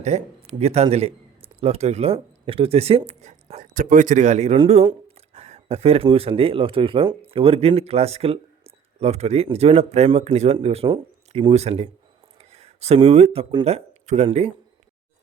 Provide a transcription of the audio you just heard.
అంటే Gitanjali love స్టోరీస్లో, next వచ్చేసి చెప్పవే చిరుగాలి. ఈ రెండు నా ఫేవరెట్ మూవీస్ అండి love స్టోరీస్లో. Ever green classical love story, నిజమైన ప్రేమకు నిజమైన నిదర్శనం ఈ మూవీస్ అండి. సో మూవీ తప్పకుండా చూడండి.